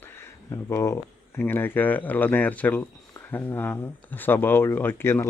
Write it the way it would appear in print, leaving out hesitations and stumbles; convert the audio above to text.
അപ്പോൾ ഇങ്ങനെയൊക്കെ ഉള്ള നേർച്ചകൾ സഭ ഒഴിവാക്കി എന്നുള്ള.